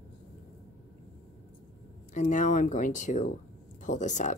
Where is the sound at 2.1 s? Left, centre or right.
Left.